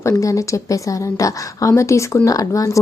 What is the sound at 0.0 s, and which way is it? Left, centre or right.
A woman's voice, left.